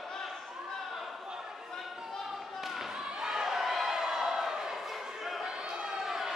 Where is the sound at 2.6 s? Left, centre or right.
Centre.